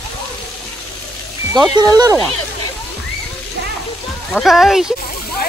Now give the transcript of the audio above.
Go to the little one. Okay.